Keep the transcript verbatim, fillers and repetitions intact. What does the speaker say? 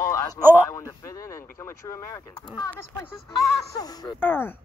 I just want to buy one to fit in and become a true American. Oh, this place is awesome! Uh.